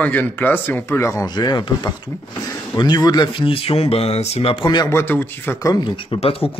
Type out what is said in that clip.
Un gain de place et on peut la ranger un peu partout. Au niveau de la finition, c'est ma première boîte à outils Facom, donc je peux pas trop